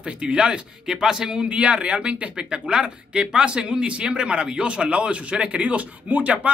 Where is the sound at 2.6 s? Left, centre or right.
Right.